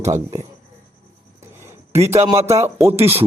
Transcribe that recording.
থাকবে। পিতামাতা অতি সুখ।